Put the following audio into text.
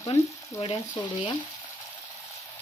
आपण वड्या सोडूया.